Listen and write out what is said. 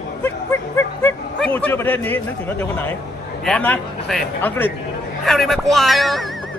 พูดชื่อประเทศนี้นึกถึงนักเตะคนไหนพร้อมนะ โอเค อังกฤษ แฮร์รี่แม็กควาย